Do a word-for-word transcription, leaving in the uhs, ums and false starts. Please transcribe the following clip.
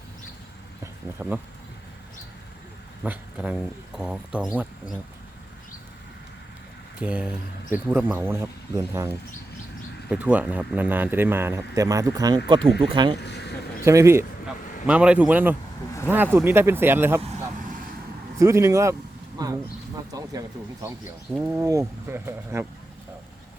นะครับเนาะ มากำลังขอต่องวดนะครับ แกเป็นผู้รับเหมานะครับ เดินทาง ไปทั่วนะครับ นานๆจะได้มานะครับ แต่มาทุกครั้งก็ถูกทุกครั้ง ใช่ไหมพี่ ครับ มาเมื่อไรถูกเมื่อนั้นเนาะล่าสุดนี้ได้เป็นแสนเลยครับ ครับ ซื้อทีนึงก็ มามาสองเที่ยวก็ถูกทั้งสองเที่ยว โอ้ ครับ